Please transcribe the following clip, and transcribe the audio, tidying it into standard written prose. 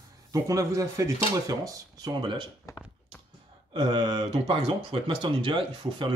Donc on vous a fait des temps de référence sur l'emballage. Donc par exemple, pour être Master Ninja, il faut faire le